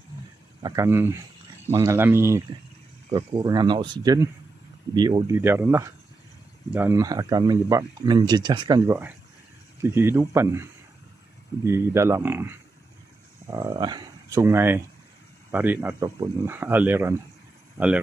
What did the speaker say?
Akan mengalami kekurangan oksigen, BOD dia rendah dan akan menjejaskan juga kehidupan di dalam sungai, parit ataupun aliran.